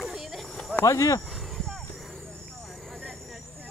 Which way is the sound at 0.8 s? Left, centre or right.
Left.